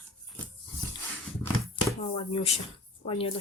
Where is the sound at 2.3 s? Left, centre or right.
Centre.